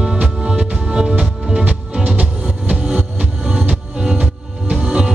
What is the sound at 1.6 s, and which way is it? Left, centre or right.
Music, right.